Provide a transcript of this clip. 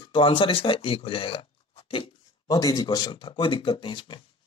तो आंसर इसका 1 हो जाएगा। ठीक, बहुत ईजी क्वेश्चन था, कोई दिक्कत नहीं इसमें।